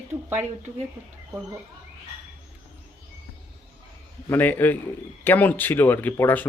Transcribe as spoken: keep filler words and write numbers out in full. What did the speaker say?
যেটুক পারি ওইটুকুই করবো। মানে ওই কেমন ছিল আর কি পড়াশোনা?